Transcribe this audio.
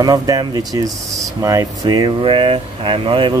One of them, which is my favorite, I'm not able